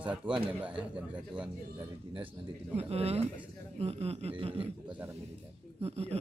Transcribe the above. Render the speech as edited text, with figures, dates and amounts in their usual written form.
Satuan ya Mbak ya, jam satuan dari dinas nanti dimakamkan di atas itu, di upacara militer.